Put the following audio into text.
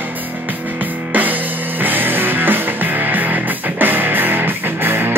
(no speech)